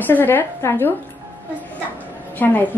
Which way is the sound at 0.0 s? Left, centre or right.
Left.